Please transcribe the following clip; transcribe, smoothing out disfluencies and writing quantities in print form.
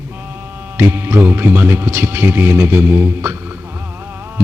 তীব্র অভিমানে বুঝি ফিরিয়ে নেবে মুখ।